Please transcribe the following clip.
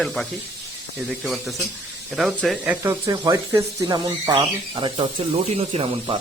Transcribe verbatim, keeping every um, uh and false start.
পাখি, এই দেখতে পারতেছেন। এটা হচ্ছে একটা হচ্ছে white face cinnamon pearl আর একটা হচ্ছে lutino cinnamon pearl.